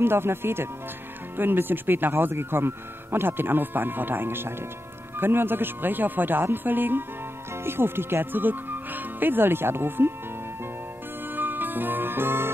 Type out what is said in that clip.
Auf einer Fete. Bin ein bisschen spät nach Hause gekommen und habe den Anrufbeantworter eingeschaltet. Können wir unser Gespräch auf heute Abend verlegen? Ich rufe dich gern zurück. Wen soll ich anrufen?